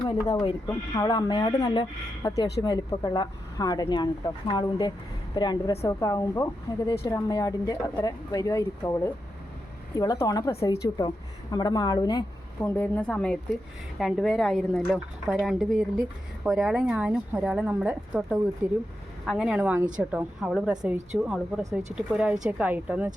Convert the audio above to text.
വലുതാവുമായിരിക്കും. അവൾ അമ്മയാട് നല്ല അത്യാവശ്യം വലിപ്പമൊക്കെ ഉള്ള ആട് തന്നെയാണ് കേട്ടോ. മാളുവിന്റെ ഇപ്പോൾ 2 പ്രസവമൊക്കെ ആകുമ്പോൾ ഏകദേശം ഒരു അമ്മയാടിന്റെ വരെ വരുമായിരിക്കും അവൾ. ഇവളെ തോണ പ്രസവിച്ചു കേട്ടോ. നമ്മുടെ മാളുവിനെ കൊണ്ടുവരുന്ന സമയത്ത് രണ്ടുപേരായിരുന്നല്ലോ. അപ്പോൾ ആ 2 പേരിൽ ഒരാളെ ഞാനും ഒരാളെ നമ്മുടെ തൊട്ട വീട്ടിലും അങ്ങനെയാണ് വാങ്ങിച്ചത് കേട്ടോ. അവൾ പ്രസവിച്ചു. അവൾ പ്രസവിച്ചിട്ട് ഇപ്പോൾ ഒരാഴ്ചയൊക്കെ ആയിട്ടോ. എന്ന് വെച്ചാൽ.